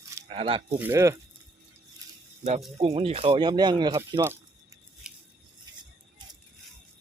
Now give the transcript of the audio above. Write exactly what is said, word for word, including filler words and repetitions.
หาลากกุ้งเด้อ แบบกุ้งมันสิเข้ายามแรงเลยครับพี่น้อง